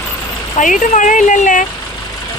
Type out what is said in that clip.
വൈകിട്ട് മഴയില്ലല്ലേ?